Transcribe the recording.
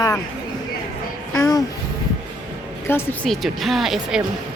าง อ้าว 94.5 FM.